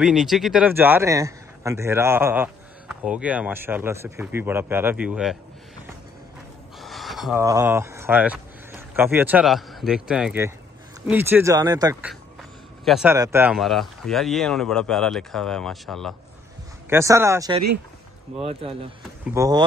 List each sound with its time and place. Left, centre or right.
0.0 s a man's voice: centre
6.8 s a man's voice: centre